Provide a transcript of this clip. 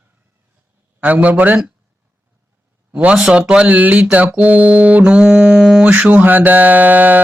একবার পড়েন, ওয়াসাতাল লিতাকুনু শুহাদা।